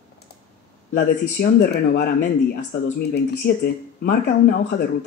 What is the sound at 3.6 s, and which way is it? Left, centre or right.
Speech, left.